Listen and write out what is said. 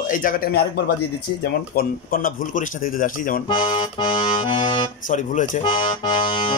এই জায়গাটি আমি আরেকবার বাজিয়ে দিচ্ছি, যেমন কন্যা ভুল করিস না থেকে যদি আসি, যেমন সরি ভুল হয়েছে।